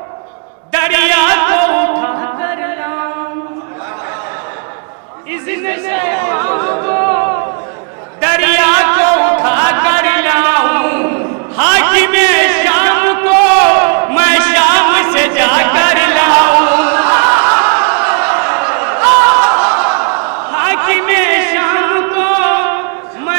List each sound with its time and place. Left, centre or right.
0.7 s music: right
5.3 s chatter: right
8.2 s a sound: right